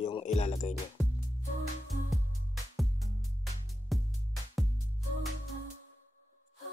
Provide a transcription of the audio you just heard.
Yung ilalagay nyo.